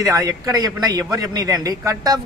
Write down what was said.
ఇది ఎక్కడ చెప్పినా ఎవరు చెప్పినా ఇదే అండి. Cut off.